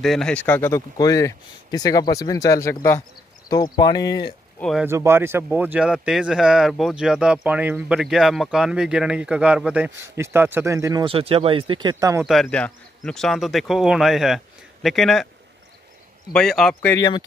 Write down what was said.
Then है इसका तो कोई किसी का बस भी नहीं चल सकता। तो पानी जो बारिश है बहुत ज़्यादा तेज़ है और बहुत ज़्यादा पानी भर गया है, मकान भी गिरने की कगार पर थे। इसका अच्छा तो इन दिनों सोचा भाई इसकी खेता में उतार दिया, नुकसान तो देखो होना ही है। लेकिन भाई आपके एरिया में।